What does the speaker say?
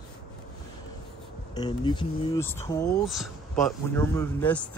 And you can use tools, but when you're removing this,